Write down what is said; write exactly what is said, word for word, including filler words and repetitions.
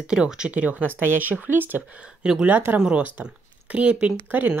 Трех-четырех настоящих листьев регулятором роста. Крепень, коренастик.